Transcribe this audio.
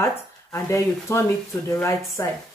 And then you turn it to the right side.